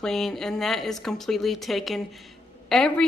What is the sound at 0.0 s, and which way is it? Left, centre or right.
A woman's voice, centre.